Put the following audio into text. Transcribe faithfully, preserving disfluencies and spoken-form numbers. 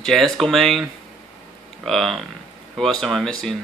J Escomane. Um, who else am I missing?